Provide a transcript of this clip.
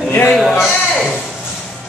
There you are.